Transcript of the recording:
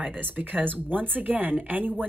This because once again, anyone